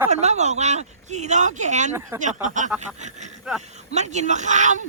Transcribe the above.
คนมาบอกว่า ขี่ท่อแขน มันกินมะขาม